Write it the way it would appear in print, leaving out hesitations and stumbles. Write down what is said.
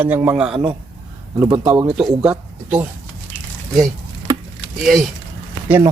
Kanyang mga ano bang tawag nito? Ugat. Ito. Yay. Yay. Yan, no.